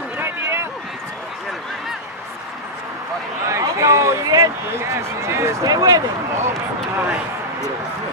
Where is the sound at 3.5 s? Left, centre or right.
Right.